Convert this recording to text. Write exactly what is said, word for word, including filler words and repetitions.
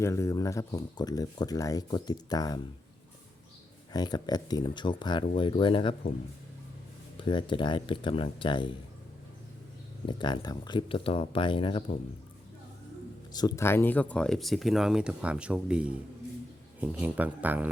อย่าลืมนะครับผมกด love กดไลค์กดติดตาม ให้กับแอดตีนำโชคพารวยด้วยนะครับผม เพื่อจะได้เป็นกำลังใจ ในการทำคลิปต่อๆไปนะครับผม สุดท้ายนี้ก็ขอ FC พี่น้องมีแต่ความโชคดี เฮงๆ ปังๆ